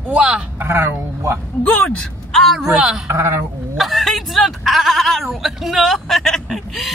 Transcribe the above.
Wa. Arua. Good. Arua. Arua. It's not Arua. No.